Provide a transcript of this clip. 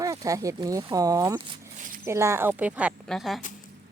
ากค่ะ เห็ดนี้หอม เวลาเอาไปผัดนะคะ